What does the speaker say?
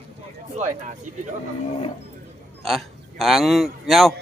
150อยู่แล้วครับ อ่ะหางเงา